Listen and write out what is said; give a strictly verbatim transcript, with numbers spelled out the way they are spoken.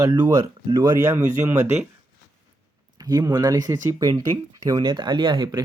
Louver louver या म्युझियममध्ये ही मोनालिसाची painting ठेवण्यात आली आहे.